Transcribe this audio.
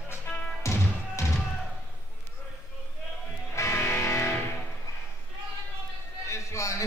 This one.